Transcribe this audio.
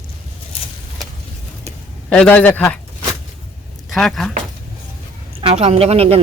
এই দয় খা খা খা। আর আমরা মানে।